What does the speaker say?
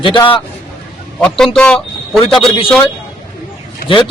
যেটা অত্যন্ত পরিতাপের বিষয়, যেহেতু।